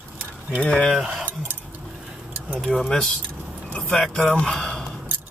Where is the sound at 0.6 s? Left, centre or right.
Centre.